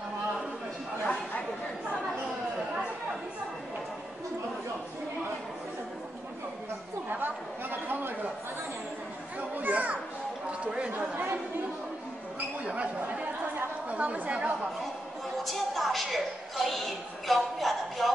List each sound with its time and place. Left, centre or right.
7.1 s chatter: right
9.6 s children playing: right
10.9 s chatter: right
12.6 s chatter: right
15.4 s a sound: centre